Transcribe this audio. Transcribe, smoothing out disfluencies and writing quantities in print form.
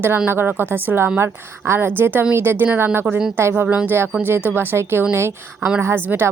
রান্না করার কথা ছিল আমার। আর যেহেতু আমি ঈদের দিনে রান্না করিনি, তাই ভাবলাম যে এখন যেহেতু বাসায় কেউ নেই, আমার হাজবেন্ড।